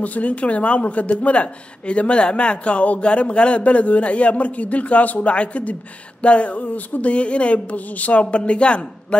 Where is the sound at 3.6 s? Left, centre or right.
Left.